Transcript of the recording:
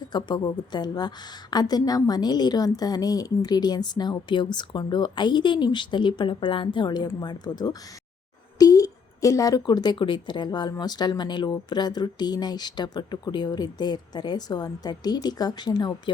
ಕಪ್ಪಾಗಿ ಹೋಗುತ್ತೆ ಅಲ್ವಾ? ಅದನ್ನು ಮನೇಲಿರೋಂಥನೇ ಇಂಗ್ರೀಡಿಯೆಂಟ್ಸ್ನ ಉಪಯೋಗಿಸ್ಕೊಂಡು 5 ನಿಮಿಷದಲ್ಲಿ ಪಳಪಳ ಅಂತ ಹೊಳೆಯೋಂಗೆ ಮಾಡ್ಬೋದು. ಟೀ ಎಲ್ಲರೂ ಕುಡ್ದೇ ಕುಡಿತಾರೆ ಅಲ್ವಾ? ಆಲ್ಮೋಸ್ಟ್ ಅಲ್ಲಿ ಮನೇಲಿ ಒಬ್ಬರಾದರೂ ಟೀನ ಇಷ್ಟಪಟ್ಟು ಕುಡಿಯೋರು ಇದ್ದೇ ಇರ್ತಾರೆ. ಸೊ ಅಂಥ ಟೀ ಡಿಕಾಕ್ಷನ್ನ.